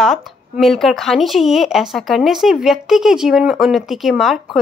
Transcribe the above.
साथ मिलकर खानी चाहिए। ऐसा करने से व्यक्ति के जीवन में उन्नति के मार्ग।